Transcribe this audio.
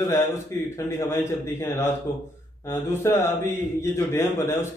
है उसकी ठंडी हवाएं चलती हैं रात को। दूसरा अभी ये जो डैम बना है।